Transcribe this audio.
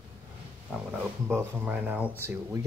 I'm going to open both of them right now. Let's see what we